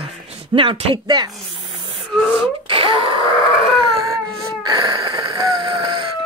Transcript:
Now take that.